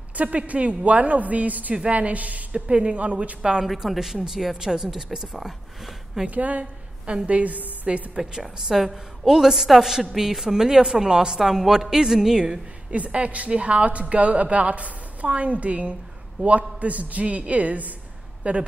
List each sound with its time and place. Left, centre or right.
0.1 s a woman's voice: right
3.6 s a woman's voice: centre
6.2 s a woman's voice: right
6.6 s a sound: right
7.2 s a woman's voice: right
8.2 s a woman's voice: centre
12.4 s a woman's voice: right
13.0 s a woman's voice: right